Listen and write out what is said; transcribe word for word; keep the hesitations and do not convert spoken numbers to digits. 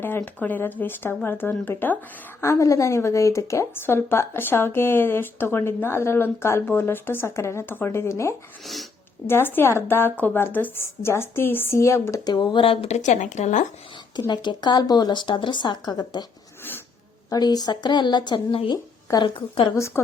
ಅಂಟ್ಕೊಂಡಿರೋದು waste ಆಗಬಾರ್ದು ಅಂದ್ಬಿಟ್ಟು. ಆಮೇಲೆ ನಾನು ಇವಾಗ ಇದಕ್ಕೆ ಸ್ವಲ್ಪ ಶಾವಿಗೆ ಎಷ್ಟು ತೊಗೊಂಡಿದ್ನೋ ಅದರಲ್ಲಿ ಒಂದು ಕಾಲು ಬೌಲಷ್ಟು ಸಕ್ಕರೆನ ತೊಗೊಂಡಿದ್ದೀನಿ. ಜಾಸ್ತಿ ಅರ್ಧ ಹಾಕ್ಕೋಬಾರ್ದು, ಜಾಸ್ತಿ ಸಿಹಿ ಆಗಿಬಿಡುತ್ತೆ, ಓವರ್ ಆಗಿಬಿಟ್ರೆ ಚೆನ್ನಾಗಿರಲ್ಲ ತಿನ್ನೋಕ್ಕೆ. ಕಾಲು ಬೌಲ್ ಅಷ್ಟಾದರೆ ಸಾಕಾಗುತ್ತೆ. ನೋಡಿ, ಈ ಸಕ್ಕರೆ ಎಲ್ಲ ಚೆನ್ನಾಗಿ ಕರ್ಗ ಕರಗಿಸ್ಕೊ.